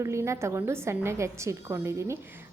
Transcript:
ಈರುಳ್ಳಿನ ತಗೊಂಡು ಸಣ್ಣಗೆ ಹೆಚ್ಚಿ ಇಟ್ಕೊಂಡಿದ್ದೀನಿ.